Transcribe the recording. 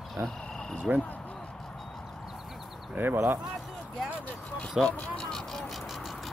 Hein? Zwin. Et voilà. C'est ça.